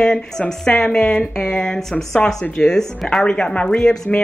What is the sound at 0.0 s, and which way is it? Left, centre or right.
Speech, centre.